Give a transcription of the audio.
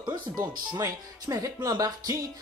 Peu sur le bord du chemin. Je m'arrête pour l'embarquer.